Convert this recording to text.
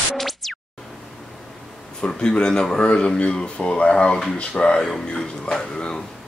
For the people that never heard your music before, like, how would you describe your music, like, to them?